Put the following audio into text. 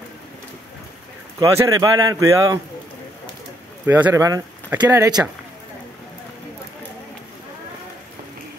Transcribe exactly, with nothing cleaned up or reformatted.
Cuidado se resbalan, cuidado. Cuidado se resbalan. Aquí a la derecha.